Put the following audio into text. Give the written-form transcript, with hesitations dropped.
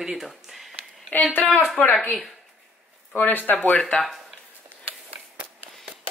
Entramos por aquí, por esta puerta.